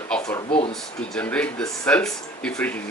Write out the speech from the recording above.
of our bones to generate the cells, differentiate.